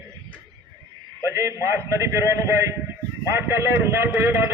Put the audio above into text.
પછી માસ્ક નથી પહેરવાનું ભાઈ. માસ્ક કરી લો, રૂમાલ કોઈ બાંધો.